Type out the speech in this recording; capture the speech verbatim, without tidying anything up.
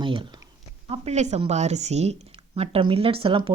மாப்பிள்ளை சம்பா அரிசி மற்ற மில்லட்ஸ் எல்லாம்.